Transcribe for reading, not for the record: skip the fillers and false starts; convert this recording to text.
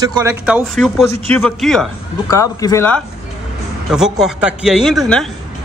Você conectar o fio positivo aqui, ó, do cabo que vem lá. Eu vou cortar aqui ainda, né?